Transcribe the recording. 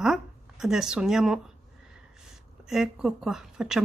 Adesso andiamo, ecco qua, facciamo.